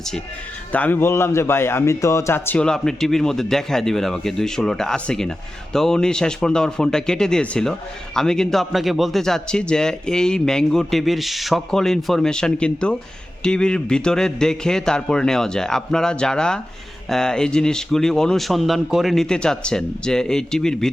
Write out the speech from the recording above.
তা আমি বললাম যে ভাই, আমি তো চাচ্ছি হলো আপনি টিভির মধ্যে দেখায় দিবেন আমাকে 216টা আছে কিনা। তো উনি শেষ পর্যন্ত আমার ফোনটা কেটে দিয়েছিল। আমি কিন্তু আপনাকে বলতে চাচ্ছি যে এই ম্যাঙ্গো টিভির সকল ইনফরমেশান কিন্তু টিভির ভিতরে দেখে তারপরে নেওয়া যায়। আপনারা যারা এই জিনিসগুলি অনুসন্ধান করে নিতে চাচ্ছেন যে এই টিভির